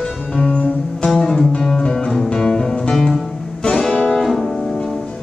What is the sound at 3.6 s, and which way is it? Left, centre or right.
Music, centre.